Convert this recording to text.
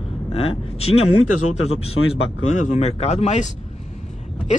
Né? Tinha muitas outras opções bacanas no mercado, mas